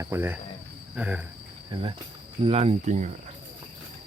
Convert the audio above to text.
กหมดเลย เออเห็นไหมลั่นจริงอ่ะ